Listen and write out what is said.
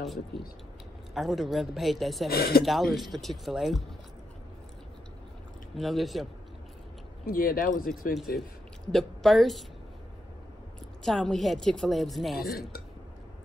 A piece. I would have rather paid that $17 for Chick-fil-A. No, listen. Yeah, that was expensive. The first time we had Chick-fil-A, it was nasty.